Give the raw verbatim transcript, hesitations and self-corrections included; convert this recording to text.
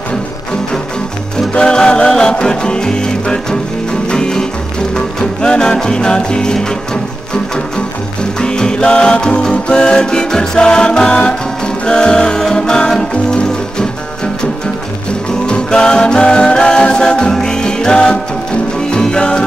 Ku telah lelah berdiri, berdiri menanti-nanti. Bila ku pergi bersama temanku, ku kan merasa gembira.